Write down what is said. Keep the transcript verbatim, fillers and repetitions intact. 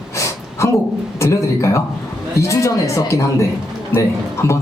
한 곡 들려드릴까요? 이 주 전에 썼긴 한데, 네, 한번.